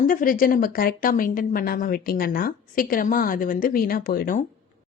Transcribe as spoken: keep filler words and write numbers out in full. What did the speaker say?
அந்த ஃப்ரிட்ஜை நம்ம கரெக்டாக மெயின்டைன் பண்ணாமல் விட்டிங்கன்னா சீக்கிரமாக அது வந்து வீணாக போயிடும்.